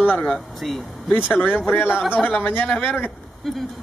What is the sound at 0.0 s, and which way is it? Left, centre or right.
Speech, left.